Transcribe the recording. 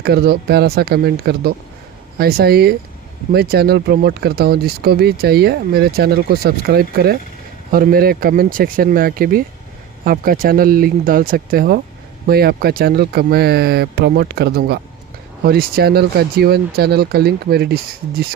कर दो, प्यारा सा कमेंट कर दो। ऐसा ही मैं चैनल प्रमोट करता हूँ। जिसको भी चाहिए मेरे चैनल को सब्सक्राइब करें और मेरे कमेंट सेक्शन में आके भी आपका चैनल लिंक डाल सकते हो, मैं आपका चैनल का मैं प्रमोट कर दूँगा। और इस चैनल का जीवन चैनल का लिंक मेरे।